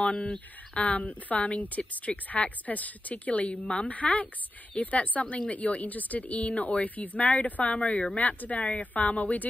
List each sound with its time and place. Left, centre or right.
0.0 s speech: left